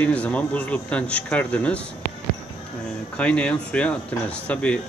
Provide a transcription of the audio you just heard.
Zaman buzluktan çıkardınız, kaynayan suya attınız. Tabi.